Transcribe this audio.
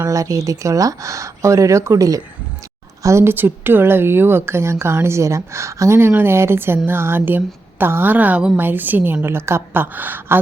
ഉള്ള രീതിക്കുള്ള ഓരോരോ കുടിൽ. അതിന്റെ ചുറ്റുമുള്ള വ്യൂ ഒക്കെ ഞാൻ കാണിച്ചു തരാം. അങ്ങനെ ഞങ്ങൾ നേരെ ചെന്ന് ആദ്യം താറാവ് മരിച്ചീനി ഉണ്ടല്ലോ, കപ്പ.